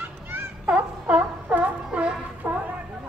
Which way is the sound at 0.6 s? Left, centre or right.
Right.